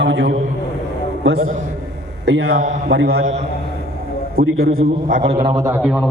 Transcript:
આવજો. બસ, અહીંયા મારી વાત પૂરી કરું છું. આગળ ઘણા બધા આગેવાનો.